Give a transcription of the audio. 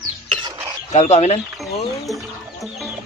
Kabil ko aminan.